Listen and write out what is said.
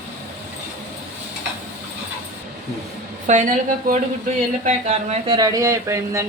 ఫైనల్గా కోడిగుడ్డు ఎల్లిపాయ కారం అయితే రెడీ అయిపోయిందండి.